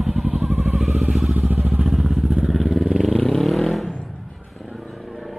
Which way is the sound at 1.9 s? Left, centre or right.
Centre.